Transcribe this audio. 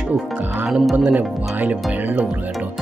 കാണുമ്പം തന്നെ വായിൽ വെള്ളം ഊറുക കേട്ടോ.